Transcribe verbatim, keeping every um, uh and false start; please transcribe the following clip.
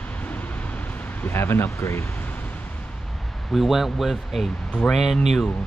We have an upgrade. We went with a brand new